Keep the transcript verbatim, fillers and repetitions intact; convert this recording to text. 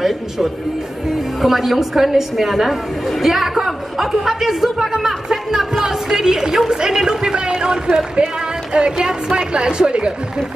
Guck mal, die Jungs können nicht mehr, ne? Ja, komm. Okay, habt ihr super gemacht. Fetten Applaus für die Jungs in den Lupibällen und für Bernd, äh, Gerd Zweigler, entschuldige.